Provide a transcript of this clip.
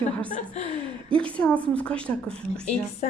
Varsınız. İlk seansımız kaç dakika sürmüştü? İlk